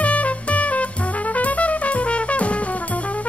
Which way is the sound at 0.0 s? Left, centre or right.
Left.